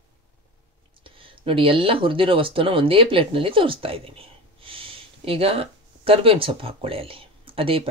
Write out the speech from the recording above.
ನೋಡಿ, ಎಲ್ಲ ಹುರಿದಿರೋ ವಸ್ತುನ ಒಂದೇ ಪ್ಲೇಟ್ನಲ್ಲಿ ತೋರಿಸ್ತಾ ಇದ್ದೀನಿ. ಈಗ ಕರ್ಬೇವಿನ ಸೊಪ್ಪು ಹಾಕ್ಕೊಳ್ಳಿ ಅಲ್ಲಿ ಅದೇ.